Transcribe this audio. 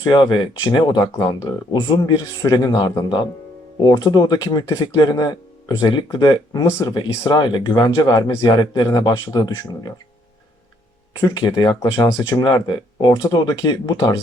Rusya ve Çin'e odaklandığı uzun bir sürenin ardından Orta Doğu'daki müttefiklerine, özellikle de Mısır ve İsrail'e güvence verme ziyaretlerine başladığı düşünülüyor. Türkiye'de yaklaşan seçimler de Orta Doğu'daki bu tarz